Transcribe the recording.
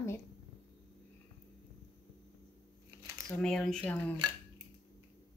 So, meron siyang